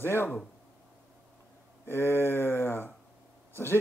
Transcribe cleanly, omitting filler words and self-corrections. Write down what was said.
Se a gente